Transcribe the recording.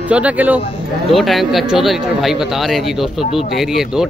14 kilo, दो time का 14 litre भाई बता रहे हैं जी दोस्तों, दूध दे रही है दो।